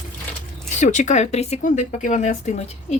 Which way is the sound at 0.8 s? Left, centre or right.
Left.